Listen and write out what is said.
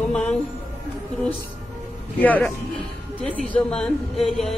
Román Cruz. Y ahora, Jessy Román, ella.